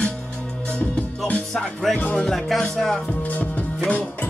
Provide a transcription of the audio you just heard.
Dope Sack Record en la casa. Yo.